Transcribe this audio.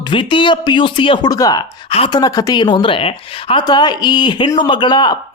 ದ್ವಿತೀಯ ಪಿಯುಸಿಯ ಹುಡುಗ. ಆತನ ಕಥೆ ಏನು ಅಂದ್ರೆ, ಆತ ಈ ಹೆಣ್ಣು ಮಗಳ